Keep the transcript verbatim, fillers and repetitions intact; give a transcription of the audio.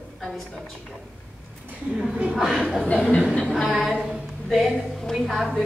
And it's not chicken. And then we have the